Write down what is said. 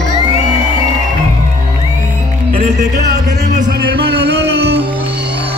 En el teclado tenemos a mi hermano Lolo.